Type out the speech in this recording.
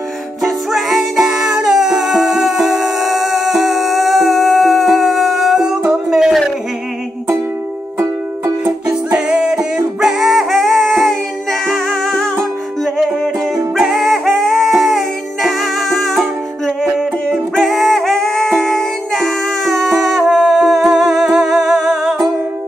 Just rain down over me. Just let it rain down, let it rain down, let it rain down.